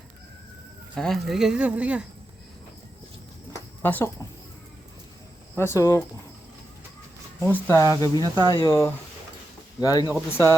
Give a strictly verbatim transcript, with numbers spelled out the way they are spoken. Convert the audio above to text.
Ha? Halika dito, halika. Pasok. Pasok. Kumusta? Gabi na tayo. Galing ako to sa